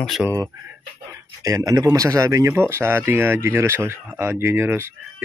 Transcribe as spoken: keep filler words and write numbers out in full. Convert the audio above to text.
So, ayan, ano po masasabi niyo po sa ating uh, generous uh, generous?